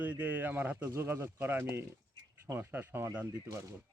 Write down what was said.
যদি আমার হাতে যোগাযোগ করা, আমি সমস্যার সমাধান দিতে পারবো।